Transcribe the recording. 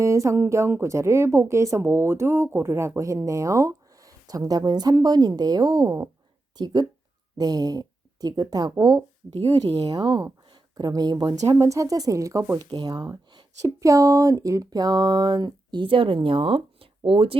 성경 구절을 보기에서 모두 고르라고 했네요. 정답은 3번인데요. 디귿, 네, 디귿하고 리을이에요. 그러면 이게 뭔지 한번 찾아서 읽어볼게요. 시편 1편 2절은요. 오직